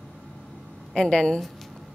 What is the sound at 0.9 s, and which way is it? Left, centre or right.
Speech, centre.